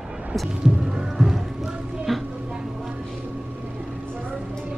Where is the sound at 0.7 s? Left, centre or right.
Centre.